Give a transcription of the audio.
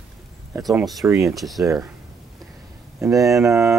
That's almost 3 inches there. And then